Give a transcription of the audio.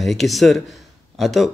आहे की सर आता.